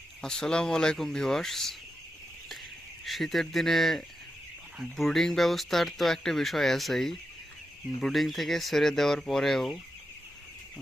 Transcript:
আসসালামু আলাইকুম ভিউয়ার্স। শীতের দিনে ব্রুডিং ব্যবস্থার তো একটা বিষয় আছেই। ব্রুডিং থেকে ছেড়ে দেওয়ার পরেও।